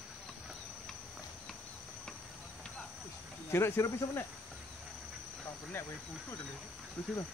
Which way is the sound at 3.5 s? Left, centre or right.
Left.